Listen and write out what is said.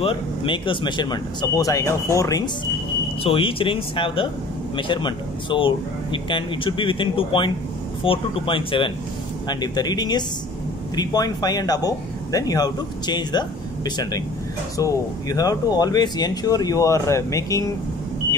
Your maker's measurement. Suppose I have 4 rings, so each rings have the measurement, so it should be within 2.4 to 2.7, and if the reading is 3.5 and above, then you have to change the piston ring. So you have to always ensure you are making